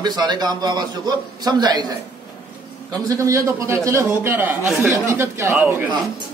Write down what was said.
भी सारे गांव वासियों को समझाई जाए। कम से कम ये तो पता चले हो क्या रहा है, असली हकीकत क्या है। हाँ।